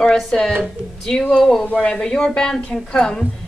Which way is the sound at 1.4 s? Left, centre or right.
Centre.